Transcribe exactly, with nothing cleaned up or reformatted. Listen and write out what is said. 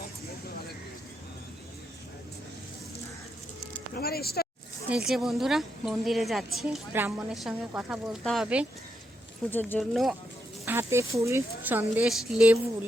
এই যে বন্ধুরা, মন্দিরে যাচ্ছি, ব্রাহ্মণের সঙ্গে কথা বলতে হবে পুজোর জন্য। হাতে ফুল, সন্দেশ, লেবু।